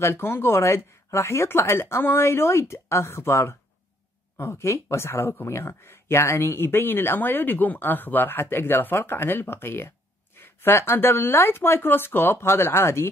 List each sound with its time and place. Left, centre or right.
0.0 s speech: left